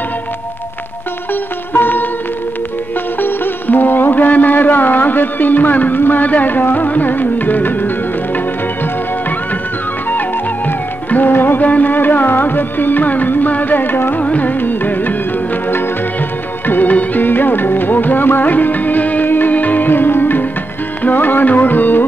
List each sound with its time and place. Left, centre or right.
1.3 s music: left
3.2 s music: left
11.1 s music: left
14.2 s music: left
16.6 s music: left